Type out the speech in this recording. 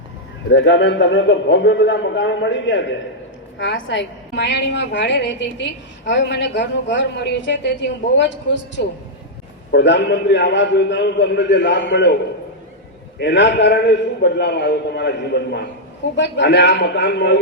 રેખાબેન, તમને તો ભવ્ય બધા મકાનો મળી ગયા છે. હા સાહેબ, માયાણીમાં ભાડે રહેતી હતી. હવે મને ઘરનું ઘર મળ્યું છે, તેથી હું બહુ જ ખુશ છું. પ્રધાનમંત્રી આવાસ યોજનાનો તમને જે લાભ મળ્યો, એના કારણે શું બદલાવ આવ્યો તમારા જીવનમાં? ખૂબ જ. અને આ મકાન મળ્યું.